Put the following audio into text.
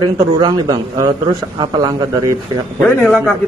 Yang terulang nih Bang, terus apa langkah dari pihak Ya ini langkah kita.